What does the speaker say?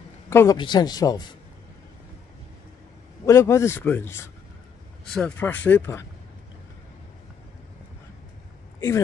Coming up to 10 to 12. Will a Wetherspoons serve fresh super? Even